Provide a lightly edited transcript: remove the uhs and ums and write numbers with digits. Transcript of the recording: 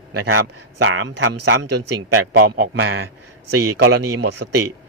นะครับ 3. ทำซ้ำจนสิ่งแปลกปลอมออกมา 4. กรณีหมดสติ